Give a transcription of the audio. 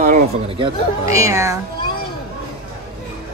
I don't know if I'm gonna get that, but Yeah.